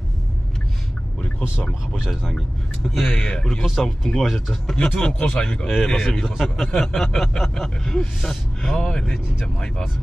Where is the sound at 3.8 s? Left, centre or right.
Centre.